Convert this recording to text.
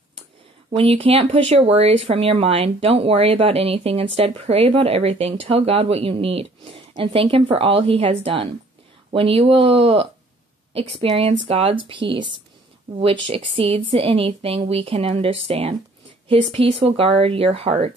When you can't push your worries from your mind, don't worry about anything. Instead, pray about everything. Tell God what you need and thank Him for all He has done. When you will experience God's peace, which exceeds anything we can understand. His peace will guard your hearts.